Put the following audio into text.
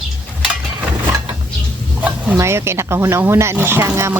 Mayo kay nakahuna-huna ni siya nga.